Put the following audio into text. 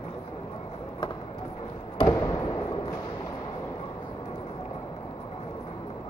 (no speech)